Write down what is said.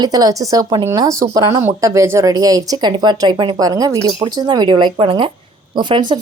மல்லித்தழை வச்சு சர்வ் பண்ணிங்கன்னா சூப்பரான முட்டை பேஜோ ரெடி ஆயிடுச்சு. கண்டிப்பாக ட்ரை பண்ணி பாருங்கள். வீடியோ பிடிச்சிருந்தா வீடியோ லைக் பண்ணுங்கள். உங்கள் ஃப்ரெண்ட்ஸ் அண்ட்